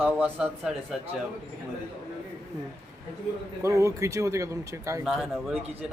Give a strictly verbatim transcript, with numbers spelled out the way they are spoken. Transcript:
सव्वा सात साडेसातच्या मध्ये. हं. कोण ओळखीचे होते का तुमचे काय? नाही ना, ओळखीचे.